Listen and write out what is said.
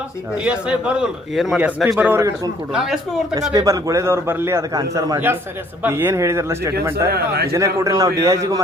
PSI ಬರೋದಿಲ್ರಿ. ಏನ್ ಮಾಡ್ತಾರೆ? SP ಬರೋರ್ಗೆ ಇಟ್ಕೊಂಡು ಕೊಡ್ರಿ. ನಾವು SP. SP ಬರ್ಲಿ, ಗುಳೇದವ್ರು ಬರ್ಲಿ, ಅದಕ್ಕೆ ಆನ್ಸರ್ ಮಾಡಿ. Yes, sir, yes, sir. ಈಗ ಏನ್ ಹೇಳಿದ್ರಲ್ಲ ಸ್ಟೇಟ್ಮೆಂಟ್, ಇದನ್ನೇ ಕೊಡ್ರಿ. ನಾವು DIGಗೂ.